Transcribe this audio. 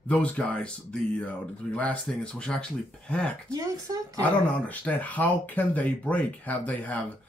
Those guys, the glass thing was actually packed. Yeah, exactly. I don't understand. How can they break? Have they have